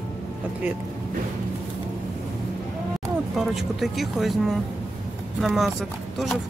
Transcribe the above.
Котлет. Ну, вот парочку таких возьму. Намазок. Тоже.